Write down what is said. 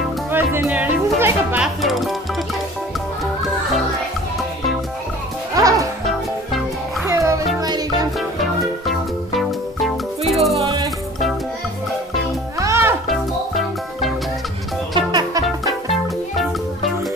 What's in there? This is like a bathroom. Oh, Caleb is lighting them. We go water. Ah!